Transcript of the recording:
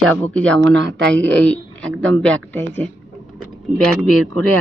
যাবো কি যাবো না, তাই এই একদম ব্যাগটাই যে ব্যাগ বের করে।